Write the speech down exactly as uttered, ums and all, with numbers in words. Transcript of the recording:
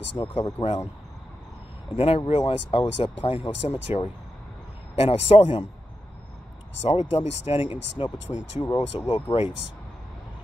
The snow-covered ground. And then I realized I was at Pine Hill Cemetery. And I saw him. Saw the dummy standing in the snow between two rows of low graves.